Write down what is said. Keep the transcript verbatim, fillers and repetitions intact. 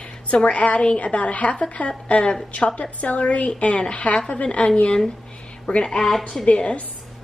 So we're adding about a half a cup of chopped up celery and half of an onion. We're gonna add to this.